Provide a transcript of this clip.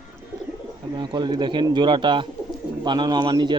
আপনার কোয়ালিটি দেখেন, জোড়াটা বানানো আমার নিজের।